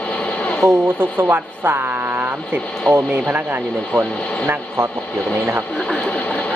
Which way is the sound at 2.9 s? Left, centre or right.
Centre.